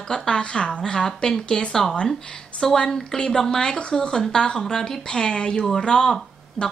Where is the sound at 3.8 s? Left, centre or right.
Left.